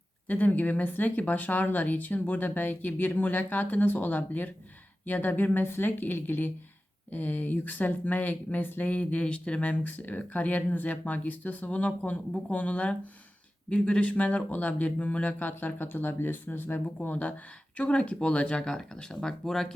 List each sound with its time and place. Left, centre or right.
0.3 s speech: left
5.6 s speech: left
17.1 s speech: left
18.6 s speech: centre